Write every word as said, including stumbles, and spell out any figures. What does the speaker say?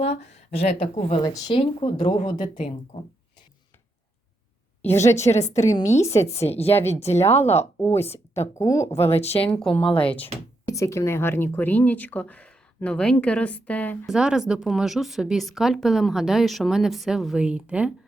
Вже таку величеньку другу дитинку. І вже через три місяці я відділяла ось таку величеньку малечу. Дивіться, яке в неї гарні коріннячко, новеньке росте. Зараз допоможу собі скальпелем, гадаю, що в мене все вийде.